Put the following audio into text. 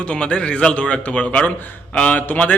তোমাদের রেজাল্ট ধরে রাখতে পারো। কারণ তোমাদের।